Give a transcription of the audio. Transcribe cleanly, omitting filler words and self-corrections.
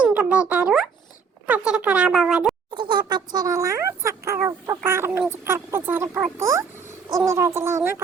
ఇంకా బెటరు, పచ్చడి ఖరాబ్ అవ్వదు. ఉసిరికాయ పచ్చడిలా చక్కగా ఉప్పు కారం మంచి కరెక్ట్ సరిపోతే ఎన్ని రోజులైనా.